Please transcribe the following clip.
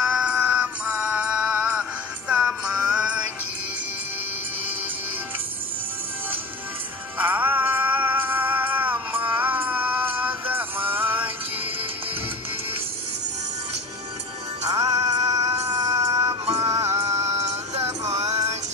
Amada Mãe. Amada Mãe. Amada Mãe.